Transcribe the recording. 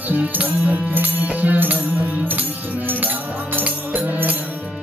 Achyutam Kesavam Krishna Damodaram.